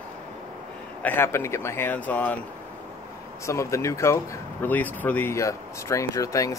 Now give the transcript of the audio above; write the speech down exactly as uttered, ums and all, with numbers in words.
I happened to get my hands on some of the new Coke released for the uh, Stranger Things.